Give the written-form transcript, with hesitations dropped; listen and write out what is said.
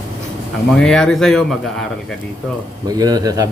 Ang mangyayari sa'yo, mag-aaral ka dito. Yun ang sinasabi.